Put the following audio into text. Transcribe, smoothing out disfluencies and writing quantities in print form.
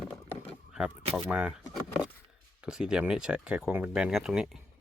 ครับออกมา ตัวสี่เหลี่ยมนี้ใช้ไขควงเป็นแบนงัดตรงนี้